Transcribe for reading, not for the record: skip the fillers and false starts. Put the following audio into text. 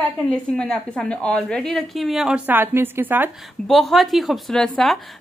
Back and lacing मैंने आपके सामने ऑलरेडी रखी हुई है और साथ में इसके साथ बहुत ही खूबसूरत सा।